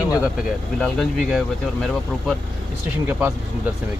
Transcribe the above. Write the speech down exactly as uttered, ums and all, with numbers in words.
जगह पे गए थे, बिलालगंज भी गए हुए थे और मेरे प्रॉपर स्टेशन के पास मदरसे में।